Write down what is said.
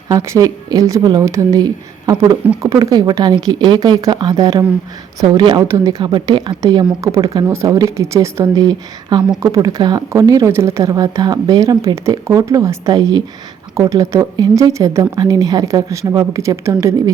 Akshay eligible అవుతుంది. అప్పుడు ముక్కు పుడక ఇవ్వటానికి ఏకైక ఆధారం శౌర్య అవుతుంది కాబట్టి అత్తయ్య ముక్కు పుడకను శౌర్యకి ఇచ్చేస్తుంది. ఆ ముక్కు పుడక కొన్ని రోజుల తర్వాత బేరం పెడితే కోట్లు వస్తాయి. ఆ కోట్లతో ఎంజాయ్ చేద్దాం అని నిహారిక కృష్ణబాబుకి చెప్తుంటుంది.